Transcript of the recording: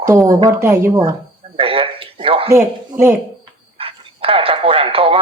โตบ่ได้อยู่บ่ ได้เฮ็ดอยู่ เลข ถ้าจะผู้นั้นโทรม